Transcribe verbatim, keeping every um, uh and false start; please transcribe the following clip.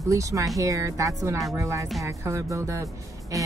Bleached my hair. That's when I realized I had color buildup. And